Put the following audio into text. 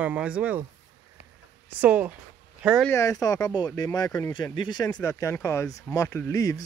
As well. So earlier I talked about the micronutrient deficiency that can cause mottled leaves.